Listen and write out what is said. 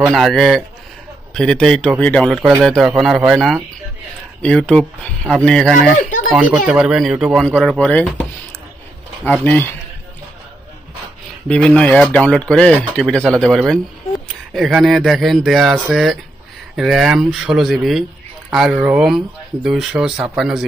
এখন আগে ফ্রিতেই টপি ডাউনলোড করা যায়, তো এখন আর হয় না। ইউটিউব আপনি এখানে অন করতে পারবেন। ইউটিউব অন করার পরে আপনি বিভিন্ন অ্যাপ ডাউনলোড করে টিভিটা চালাতে পারবেন। এখানে দেখেন দেয়া আছে র্যাম 16 জিবি আর রোম 256 জিবি।